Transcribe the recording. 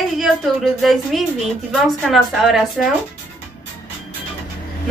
De outubro de 2020, vamos com a nossa oração?